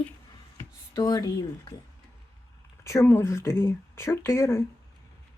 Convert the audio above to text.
Сторінки. Чому ж дві? Чотири.